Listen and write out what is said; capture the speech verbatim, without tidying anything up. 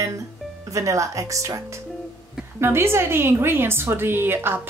And vanilla extract. Now these are the ingredients for the uh,